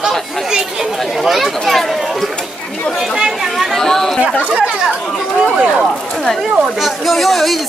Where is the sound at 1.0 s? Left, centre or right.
Centre.